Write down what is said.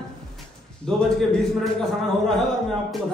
2:20 का समय हो रहा है और मैं आपको बता।